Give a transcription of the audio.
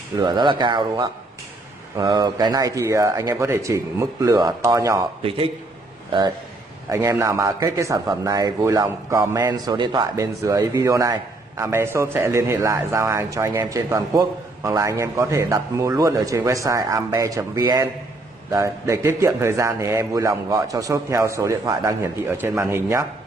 Lửa rất là cao đúng không ạ? Cái này thì anh em có thể chỉnh mức lửa to nhỏ tùy thích. Đấy. Anh em nào mà kết cái sản phẩm này vui lòng comment số điện thoại bên dưới video này, Ambe Shop sẽ liên hệ lại giao hàng cho anh em trên toàn quốc, hoặc là anh em có thể đặt mua luôn ở trên website ambe.vn. Đấy, để tiết kiệm thời gian thì em vui lòng gọi cho shop theo số điện thoại đang hiển thị ở trên màn hình nhé.